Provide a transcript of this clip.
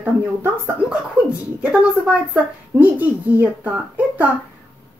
Это мне удастся. Ну как худеть? Это называется не диета, это